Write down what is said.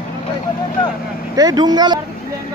त्यही ढुङ्गाले।